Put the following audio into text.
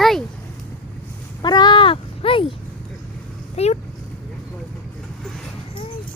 เฮ้ย ปลาเฮ้ย พยุทธ.